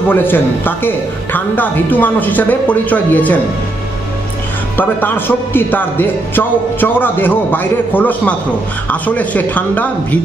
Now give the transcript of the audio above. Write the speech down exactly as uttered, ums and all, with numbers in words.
বলেছেন, তাকে ঠান্ডা ভীতু মানুষ হিসেবে পরিচয় দিয়েছেন। তবে তার শক্তি, তার চওড়া দেহ বাইরের খোলস মাত্র, আসলে সে ঠান্ডা ভীতু।